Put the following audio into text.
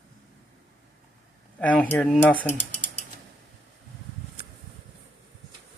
I don't hear nothing.